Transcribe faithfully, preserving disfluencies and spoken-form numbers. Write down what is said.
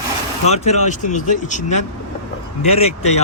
Karteri açtığımızda içinden ne renkte.